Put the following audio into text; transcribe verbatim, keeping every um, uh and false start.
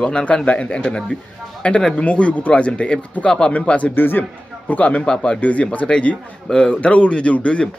Wax naan candidat internet bi, internet bi moo ko yóbbu troisième tey. Et pourquoi pas même pas deuxième? Pourquoi même pas pas deuxième? Parce que tey jii dara wóolu ñu jëlu deuxième.